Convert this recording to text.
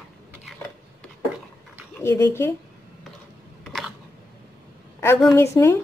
ये देखिए, अब हम इसमें